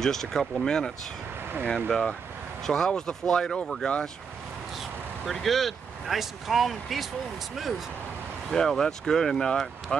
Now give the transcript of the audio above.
Just a couple of minutes. And so how was the flight over, guys? It's pretty good. Nice and calm and peaceful and smooth. Yeah, well, that's good. And I